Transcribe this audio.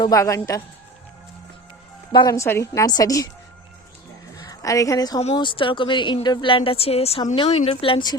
বাগানটা, বাগান sorry nursery. আর এখানে সমস্ত রকমের ইনডোর প্ল্যান্ট আছে, সামনেও ইনডোর প্ল্যান্ট ছিল।